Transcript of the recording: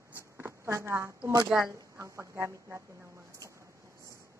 Para tumagal ang paggamit natin ng mga sapatos.